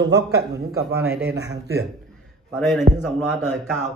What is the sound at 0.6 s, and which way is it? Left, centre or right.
Speech, right.